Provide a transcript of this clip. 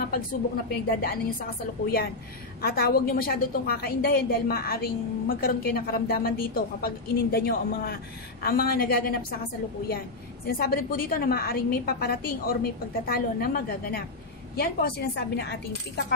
Pagsubok na pinagdadaanan nyo sa kasalukuyan. At huwag nyo masyado itong kakaindahin dahil maaaring magkaroon kayo ng karamdaman dito kapag ininda nyo ang mga nagaganap sa kasalukuyan. Sinasabi rin po dito na maaaring may paparating or may pagtatalo na magaganap. Yan po ang sinasabi ng ating pick.